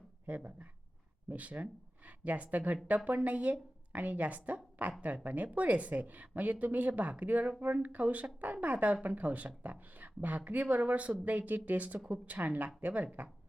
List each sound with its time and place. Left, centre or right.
0.3 s a woman's voice: right